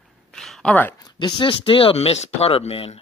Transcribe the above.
All right, this is still Miss Putterman.